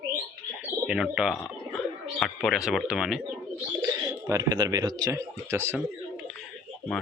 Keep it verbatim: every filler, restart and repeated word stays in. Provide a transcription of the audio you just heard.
এই নটটা আট পরে আছে বর্তমানে, পায়ের ফেদার বের হচ্ছে, দেখতে পাচ্ছেন।